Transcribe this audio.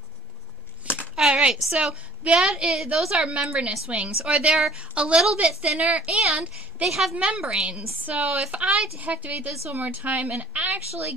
Alright, so those are membranous wings, or they're a little bit thinner and they have membranes. So if I activate this one more time and actually